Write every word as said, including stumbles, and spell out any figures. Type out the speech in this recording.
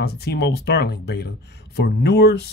The T-Mobile Starlink beta for newer.